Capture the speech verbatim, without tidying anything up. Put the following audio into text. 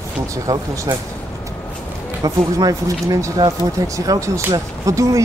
Voelt zich ook heel slecht. Maar volgens mij voelen die mensen daar voor het hek zich ook heel slecht. Wat doen we